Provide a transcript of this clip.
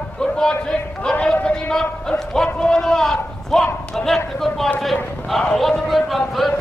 Goodbye Chief, looking to pick him up, and Swap on the last. Swap, the neck to Goodbye Chief. Wasn't good run third.